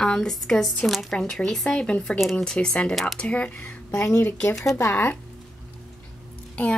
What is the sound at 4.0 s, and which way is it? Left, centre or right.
Speech, left.